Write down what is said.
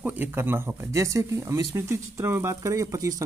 को एक करना होगा। जैसे कि हम स्मृति चित्र में बात करें, ये 25।